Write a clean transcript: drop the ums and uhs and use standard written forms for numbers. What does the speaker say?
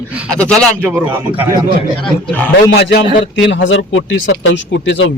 आता चला आमच्या बरोबर. भाऊ, माझे आमदार 3000 कोटी 27 कोटीचा.